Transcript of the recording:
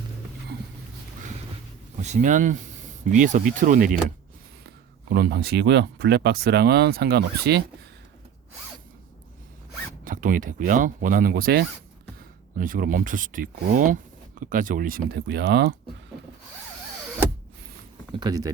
보시면 위에서 밑으로 내리는 그런 방식이고요. 블랙박스랑은 상관없이 작동이 되고요. 원하는 곳에 이런 식으로 멈출 수도 있고 끝까지 올리시면 되고요. 끝까지.